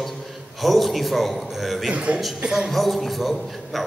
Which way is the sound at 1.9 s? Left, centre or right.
Right.